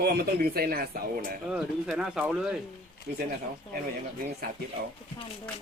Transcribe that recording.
ราะว่ามันต้องดึงใส่หน้าเสานะ เออ ดึงใส่หน้าเสาเลย ดึงใส่หน้าเสาแอนว่าอย่างนั้นดึงสาเก็บเอา ทุกท่านด้วย.